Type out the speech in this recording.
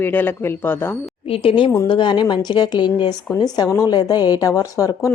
వీడియోలోకి వెళ్ళిపోదాం. వీటిని ముందుగానే మంచిగా క్లీన్ చేసుకుని 7 లేదా 8 అవర్స్ వరకు.